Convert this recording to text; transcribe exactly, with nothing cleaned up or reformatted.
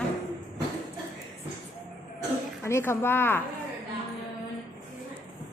อันนี้คำว่า